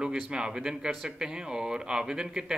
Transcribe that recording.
लोग इसमें आवेदन कर सकते हैं। और आवेदन के तहत।